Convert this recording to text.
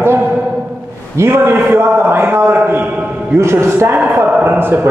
Then, even if you are the minority, you should stand for principle.